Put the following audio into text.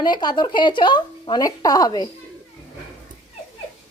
অনেক আদর খেয়েছো, অনেকটা হবে।